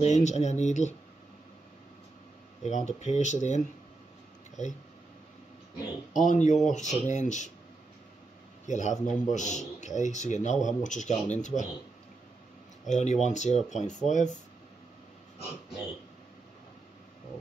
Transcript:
Syringe and your needle. You're going to pierce it in, okay. On your syringe you'll have numbers, okay, so you know how much is going into it. I only want 0.5.